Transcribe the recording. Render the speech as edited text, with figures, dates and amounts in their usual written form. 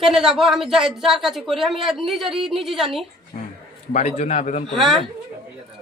কেন যাব আমি? যার কাছে করি আমি আর নিজেরই নিজে জানি। বাড়ির জন্য আবেদন করেছিলেন?